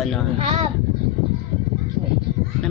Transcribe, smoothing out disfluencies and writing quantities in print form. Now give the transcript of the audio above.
Ano?